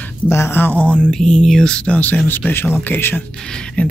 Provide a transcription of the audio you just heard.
But I only use those in special occasion. And